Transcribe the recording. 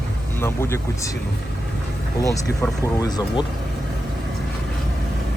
На будь-яку ціну. Полонський фарфоровий завод.